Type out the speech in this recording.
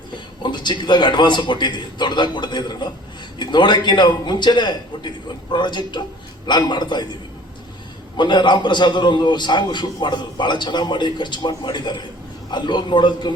ಒಂದು ಚಿಕ್ಕದಾಗಿ ಅಡ್ವಾನ್ಸ್ ಕೊಟ್ಟಿದ್ವಿ, ದೊಡ್ಡದಾಗಿ ಕೊಡದೇ ಇದ್ರು ಇದು ನೋಡೋಕ್ಕೆ ನಾವು ಮುಂಚೆನೇ ಕೊಟ್ಟಿದ್ವಿ. ಒಂದು ಪ್ರಾಜೆಕ್ಟ್ ಪ್ಲಾನ್ ಮಾಡ್ತಾ ಇದ್ದೀವಿ. ಮೊನ್ನೆ ರಾಮ್ ಪ್ರಸಾದ್ ಅವರು ಒಂದು ಸಾಂಗ್ ಶೂಟ್ ಮಾಡಿದ್ರು, ಭಾಳ ಚೆನ್ನಾಗಿ ಮಾಡಿ ಖರ್ಚು ಮಾಡಿ ಮಾಡಿದ್ದಾರೆ. ಅಲ್ಲಿ ಹೋಗಿ ನೋಡೋದಕ್ಕೂ.